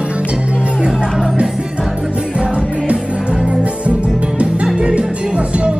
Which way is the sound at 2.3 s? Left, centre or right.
Right.